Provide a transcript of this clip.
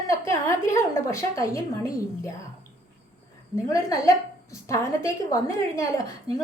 എന്നൊക്കെ ആഗ്രഹമുണ്ട്, പക്ഷെ കയ്യിൽ മണിയില്ല. നിങ്ങളൊരു നല്ല സ്ഥാനത്തേക്ക് വന്നു കഴിഞ്ഞാൽ നിങ്ങൾ.